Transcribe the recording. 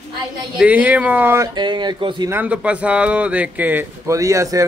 Dijimos en el cocinando pasado de que podía ser.